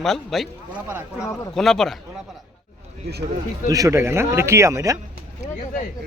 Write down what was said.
মাল ভাই কোনাপাড়া 200 টাকা না? এটা কি আম এটা?